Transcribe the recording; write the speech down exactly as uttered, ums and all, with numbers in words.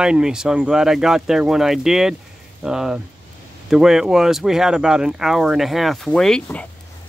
Me, so I'm glad I got there when I did. Uh, the way it was, we had about an hour and a half wait.